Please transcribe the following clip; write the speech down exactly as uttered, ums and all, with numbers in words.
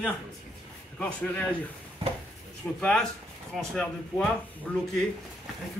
D'accord, je fais réagir. Je repasse, transfert de poids, bloqué.